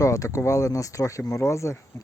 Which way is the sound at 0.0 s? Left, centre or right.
Left.